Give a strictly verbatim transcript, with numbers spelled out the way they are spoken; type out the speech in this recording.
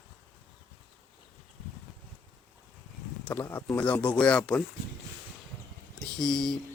चला, आतमध्ये जाऊन बघूया आपण. ही.